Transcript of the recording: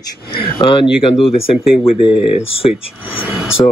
And you can do the same thing with the switch. So.